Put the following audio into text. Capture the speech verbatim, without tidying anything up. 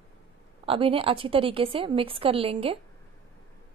अब इन्हें अच्छी तरीके से मिक्स कर लेंगे।